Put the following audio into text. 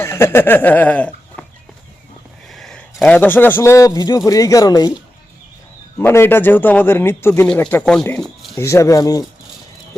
হ্যাঁ দর্শক, আসলে ভিডিও করি এই কারণেই, মানে এটা যেহেতু আমাদের নিত্যদিনের একটা কন্টেন্ট হিসাবে আমি।